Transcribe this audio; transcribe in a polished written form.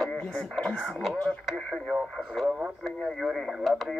Я записываю. Город Кишинев. Зовут меня Юрий. На прием.